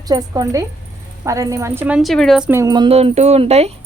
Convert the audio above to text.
చేసుకోండి. మరిన్ని మంచి మంచి వీడియోస్ మీకు ముందు ఉంటూ ఉంటాయి.